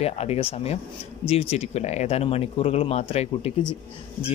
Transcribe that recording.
അധിക സമയം ജീവിച്ചിരിക്കില്ല. ഏതാനും മണിക്കൂറുകൾ മാത്രമേ കുട്ടിക്ക്.